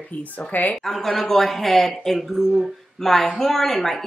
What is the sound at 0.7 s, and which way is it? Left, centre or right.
A woman's voice, centre.